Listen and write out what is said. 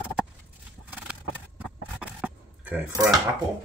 Okay, for our apple,